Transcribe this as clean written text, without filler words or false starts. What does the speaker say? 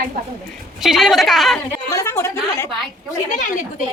शिजलेले मोदक का? मला सांग, मोदक कधी झाले?